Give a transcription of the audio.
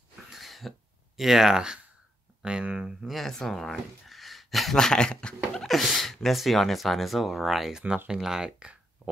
Yeah, I mean, yeah, it's alright. Like, let's be honest, man, it's alright. It's nothing like.